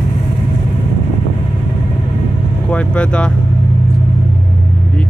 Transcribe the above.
Kłajpeda.